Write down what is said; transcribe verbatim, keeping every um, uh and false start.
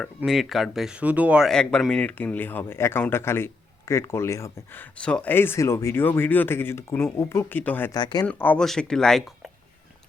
Minute কাটবে, শুধু আর একবার মিনিট কিনলেই হবে, অ্যাকাউন্টটা খালি ক্রিয়েট করলেই হবে। সো এই ছিল ভিডিও। ভিডিও থেকে যদি কোনো উপকৃত হয়ে থাকেন, অবশ্যই একটি লাইক।